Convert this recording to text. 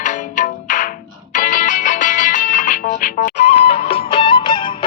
(no speech)